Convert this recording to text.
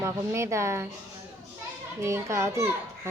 మొఖం మీద ఏం కాదు.